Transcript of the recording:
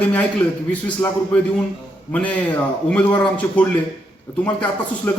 मी ऐकलं की 20-20 लाख रुपये देऊन म्हणे उमेदवार आमचे फोडले. तुम्हाला ते आता सुचलं.